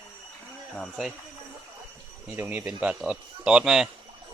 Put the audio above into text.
น้ำใส นี่ตรงนี้เป็นป่าตอดตอดไหม